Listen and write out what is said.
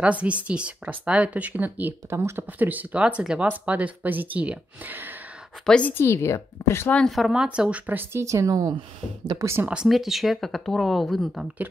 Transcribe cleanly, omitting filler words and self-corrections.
Развестись, расставить точки над «и», потому что, повторюсь, ситуация для вас падает в позитиве. В позитиве пришла информация, уж простите, ну, допустим, о смерти человека, которого вы, ну, там,